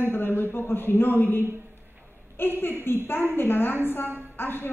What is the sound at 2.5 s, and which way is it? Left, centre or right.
A woman's voice, left.